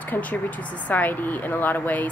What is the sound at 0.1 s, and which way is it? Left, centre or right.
A woman's voice, left.